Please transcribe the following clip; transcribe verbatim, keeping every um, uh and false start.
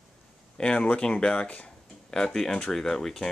And looking back at the entry that we came.